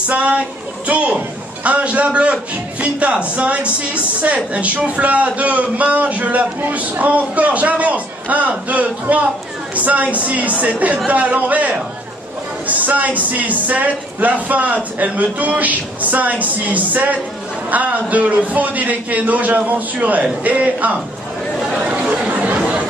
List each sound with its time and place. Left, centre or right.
0.1 s a man's voice: right
22.0 s chatter: right